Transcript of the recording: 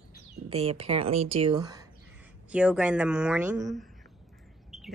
They apparently do yoga in the morning.